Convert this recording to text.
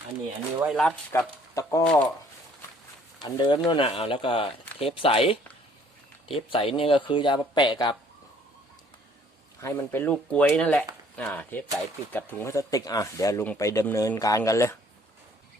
อันนี้ไว้รัดกับตะกร้อ อันเดิมนู่นนะเอาแล้วก็เทปใส เทปใสเนี่ยก็คือจะมาแปะกับ ให้มันเป็นรูปกลวยนั่นแหละ เทปใสปิดกับถุงพลาสติกอ่ะเดี๋ยวลุงไปดำเนินการกันเลย